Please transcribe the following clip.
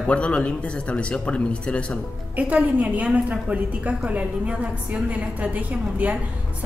Acuerdo a los límites establecidos por el Ministerio de Salud. Esto alinearía nuestras políticas con las líneas de acción de la Estrategia Mundial.